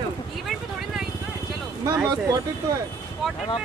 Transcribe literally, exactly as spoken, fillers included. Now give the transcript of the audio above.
Event पे थोड़ी ना आई मैं, चलो। मैम स्पॉटेड तो है। स्पॉटेड।